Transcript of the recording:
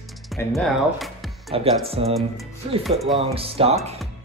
And now I've got some 3-foot long stock.